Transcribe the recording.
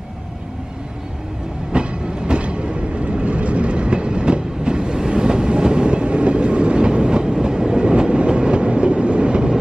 (no speech)